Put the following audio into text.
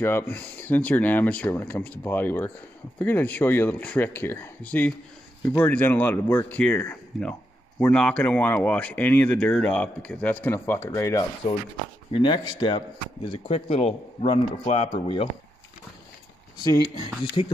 Up. Since you're an amateur when it comes to body work, I figured I'd show you a little trick here. You see, we've already done a lot of the work here. You know, we're not going to want to wash any of the dirt off because that's going to fuck it right up. So your next step is a quick little run with the flapper wheel. See, just take the